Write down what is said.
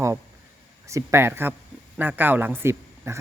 ขอบ 18 ครับ หน้า 9 หลัง 10 นะค